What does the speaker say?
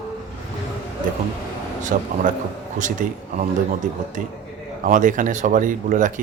দেখুন সব আমরা খুব খুশিতেই আনন্দের মধ্যে ভর্তি। আমাদের এখানে সবারই বলে রাখি।